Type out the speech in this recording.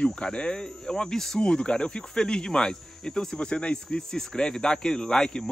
Cara. É um absurdo, cara. Eu fico feliz demais. Então, se você não é inscrito, se inscreve, dá aquele like,